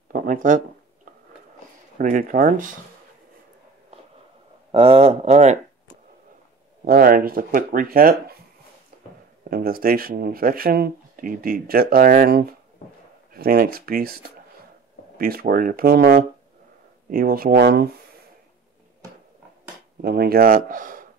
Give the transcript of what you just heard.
Something like that. Pretty good cards. Alright. Alright, just a quick recap. Infestation Infection, DD Jet Iron, Phoenix Beast, Beast Warrior Puma, Evil Swarm. Then we got